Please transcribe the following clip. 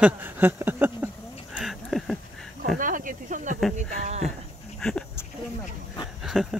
거나하게 드셨나 봅니다. 그랬나 봐요.